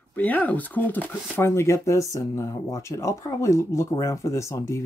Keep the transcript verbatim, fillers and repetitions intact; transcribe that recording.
But yeah, it was cool to finally get this and uh, watch it. I'll probably look around for this on D V D.